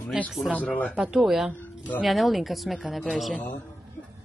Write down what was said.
Nisu puno Ekstra. zrele. Pa to ja. Da. Ja ne volim kad su mekane previše. Aha.